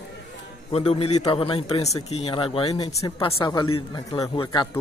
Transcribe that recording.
Quando eu militava na imprensa aqui em Araguaína, a gente sempre passava ali naquela rua 14.